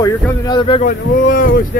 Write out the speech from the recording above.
Here comes another big one. Whoa,